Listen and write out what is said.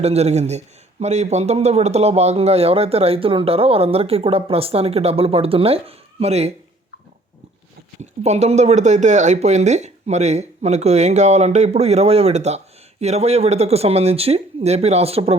జరిగింది. మరి ఈ 19వ విడతలో భాగంగా ఎవరైతే రైతులు ఉంటారో వారందరికీ కూడా ప్రస్తుతానికి డబ్బులు పడుతున్నాయి. మరి 19వ విడత అయితే అయిపోయింది. మరి మనకు ఏం కావాలంటే ఇప్పుడు 20వ విడత, 20వ విడతకు సంబంధించి ఏపీ రాష్ట్ర ప్రభుత్వం.